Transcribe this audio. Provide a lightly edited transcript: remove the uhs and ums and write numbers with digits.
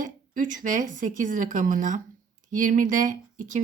3 ve 8 rakamını, 20'de 2.